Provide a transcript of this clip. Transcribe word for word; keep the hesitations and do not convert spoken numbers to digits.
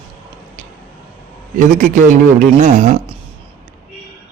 எதுக்கு கேள்வி அப்படின்னா.